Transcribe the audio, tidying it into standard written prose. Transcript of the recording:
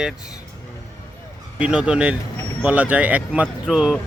বিনোদনের বলা যায় একমাত্র।